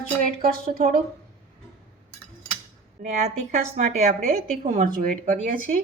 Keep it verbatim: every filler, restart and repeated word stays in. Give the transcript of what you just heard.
મરચું એડ કરશું થોડુંક અને આ તીખાસ માટે આપણે તીખું મરચું એડ કરીએ છીએ.